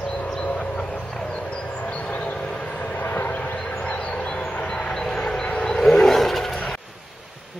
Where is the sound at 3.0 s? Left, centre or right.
Left.